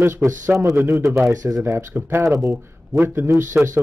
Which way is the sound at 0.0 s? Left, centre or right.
Right.